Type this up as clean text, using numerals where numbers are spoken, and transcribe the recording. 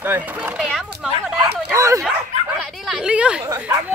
Đây. Bé một móng ở đây thôi nhá. Lại đi lại. Linh ơi.